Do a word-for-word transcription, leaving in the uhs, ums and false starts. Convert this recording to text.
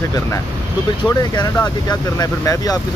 करना है, तो फिर छोड़े, कनाडा आके क्या करना है? फिर मैं भी आपके।